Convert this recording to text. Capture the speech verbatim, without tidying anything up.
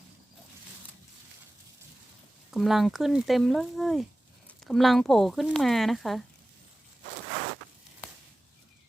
กำลังขึ้นเต็มเลย กำลังโผล่ขึ้นมานะคะ